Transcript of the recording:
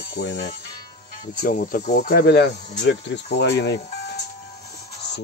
Путем вот такого кабеля, джек 3,5.